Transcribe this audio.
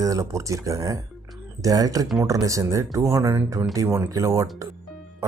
இதில் பொருத்தியிருக்காங்க. இந்த electric motor சேர்ந்து 221 கிலோவாட்.